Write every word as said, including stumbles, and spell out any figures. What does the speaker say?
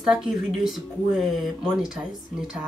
Sitaki video isikuwe monetize, nita.